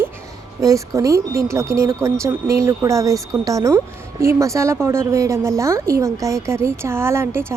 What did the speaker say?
వేసుకొని దీంట్లోకి నేను కొంచెం నీళ్లు కూడా వేసుకుంటాను. ఈ మసాలా పౌడర్ వేయడం వల్ల ఈ వంకాయ కర్రీ చాలా అంటే చాలా.